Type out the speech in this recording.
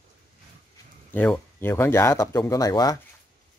Nhiều khán giả tập trung chỗ này quá.